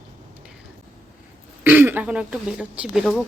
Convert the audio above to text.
এখন একটু বেরোচ্ছি, বেরোবো।